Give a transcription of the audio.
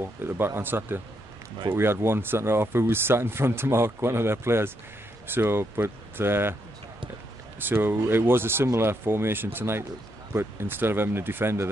At the back on Saturday. Right. But we had one centre half who was sat in front to mark one of their players. So it was a similar formation tonight, but instead of having a defender.